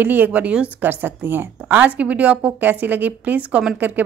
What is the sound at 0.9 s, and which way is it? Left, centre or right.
Speech, right.